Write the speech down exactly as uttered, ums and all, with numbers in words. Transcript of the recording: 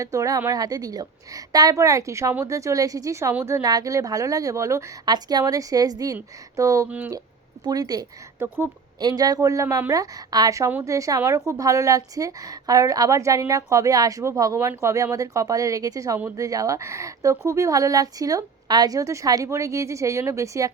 তোড়া আমার হাতে দিল। তারপর আর কি সমুদ্রে চলে এসেছি। সমুদ্র না গেলে ভালো লাগে বলো? আজকে আমাদের শেষ দিন তো পুরীতে, তো খুব এনজয় করলাম আমরা। আর সমুদ্রে এসে আমারও খুব ভালো লাগছে, কারণ আবার জানি না কবে আসবো, ভগবান কবে আমাদের কপালে রেখেছে সমুদ্রে যাওয়া। তো খুবই ভালো লাগছিল। আর যেহেতু শাড়ি পরে গিয়েছি সেই জন্য বেশি।